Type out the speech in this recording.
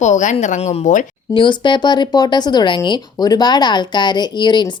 പോകാൻ ഇറങ്ങുമ്പോൾ news paper reporters തുടങ്ങി ഒരുപാട് ആൾക്കാർ ഈ ഒരു.